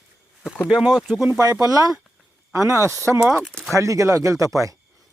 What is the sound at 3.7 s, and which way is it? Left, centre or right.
Speech, right.